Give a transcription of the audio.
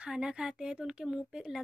खाना खाते हैं तो उनके मुंह पे लग।